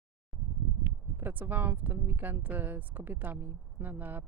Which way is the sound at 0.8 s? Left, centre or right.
Right.